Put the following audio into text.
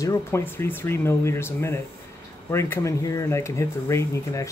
0.33 milliliters a minute. Or I can come in here and I can hit the rate and you can actually